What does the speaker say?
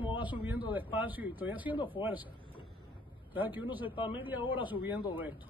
Va subiendo despacio y estoy haciendo fuerza. Entonces aquí uno se está media hora subiendo esto.